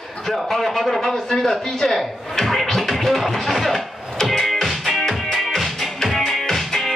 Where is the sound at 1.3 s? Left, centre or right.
Centre.